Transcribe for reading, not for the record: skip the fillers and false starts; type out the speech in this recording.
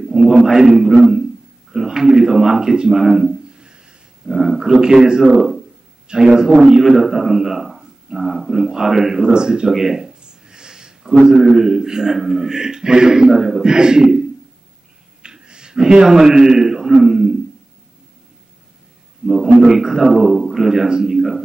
공부가 많이 된 분은 그런 확률이 더 많겠지만은 그렇게 해서 자기가 소원이 이루어졌다던가 그런 과를 얻었을 적에 그것을 거기서 끝나자고 다시 회향을 하는 뭐 공덕이 크다고 그러지 않습니까?